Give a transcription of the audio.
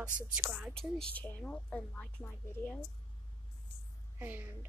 Subscribe to this channel and like my video. And